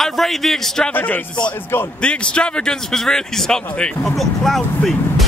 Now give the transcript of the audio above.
I rate the extravagance. Spot is gone. The extravagance was really something. I've got cloud feet.